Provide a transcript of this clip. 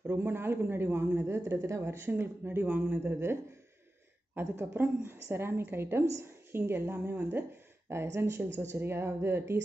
ரொம்ப நாளுக்கு முன்னாடி வாங்கினது, கிட்டத்தட்ட வருஷங்களுக்கு முன்னாடி வாங்கினது அது. அதுக்கப்புறம் செராமிக் ஐட்டம்ஸ் இங்கே எல்லாமே வந்து எசென்ஷியல்ஸ் வச்சுருக்கேன். அதாவது டீ.